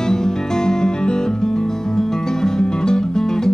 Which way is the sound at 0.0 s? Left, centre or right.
Left.